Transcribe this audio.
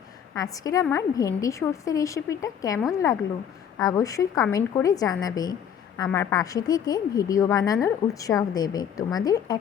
আজকের আমার ভেন্ডি সর্ষে রেসিপিটা কেমন লাগলো অবশ্যই কমেন্ট করে জানাবে। আমার পাশে থেকে ভিডিও বানানোর উৎসাহ দেবে। তোমাদের।